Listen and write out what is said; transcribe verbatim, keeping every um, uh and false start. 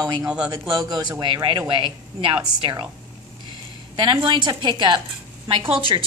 Although the glow goes away right away. Now it's sterile. Then I'm going to pick up my culture